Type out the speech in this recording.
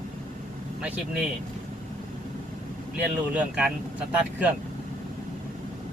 ในคลิปนี้ เรียนรู้เรื่องการสตาร์ทเครื่อง